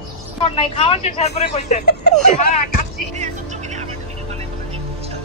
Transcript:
নাই, খাওয়া শেষ হওয়ার পরে কইছেন হ্যাঁ কাচ্চি।